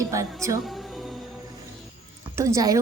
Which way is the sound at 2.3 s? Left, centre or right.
Centre.